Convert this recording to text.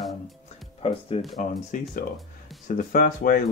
posted on Seesaw. So the first way